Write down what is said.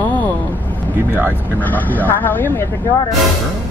Give me an ice cream and macchiato. Hi, how are you? May I take your order? Girl.